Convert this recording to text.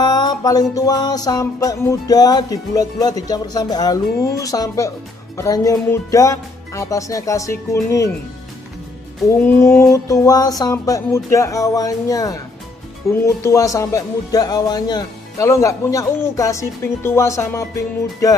Paling tua sampai muda, dibulat-bulat, dicampur sampai halus, sampai oranye muda, atasnya kasih kuning. Ungu tua sampai muda awannya. Ungu tua sampai muda awannya. Kalau nggak punya ungu, kasih pink tua sama pink muda.